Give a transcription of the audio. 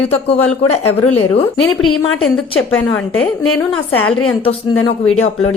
తక్కువ వాళ్ళు కూడా ఎవరూ లేరు. నేను ఇప్పుడు ఈ మాట ఎందుకు చెప్పాను అంటే, నేను నా శాలరీ ఎంత వస్తుందని ఒక వీడియో అప్లోడ్.